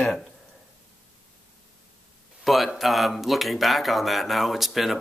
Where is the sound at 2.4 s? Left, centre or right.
Centre.